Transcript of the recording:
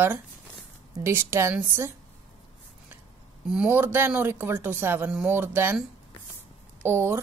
Distance more than or equal to 7, more than or।